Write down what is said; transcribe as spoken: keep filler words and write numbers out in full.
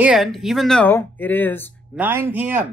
And even though it is nine P M